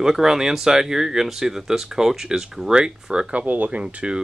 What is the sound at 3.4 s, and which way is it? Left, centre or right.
Speech, right.